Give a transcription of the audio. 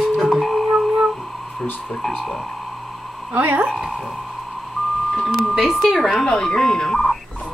First flicker's back. Oh yeah? Yeah. They stay around all year, you know.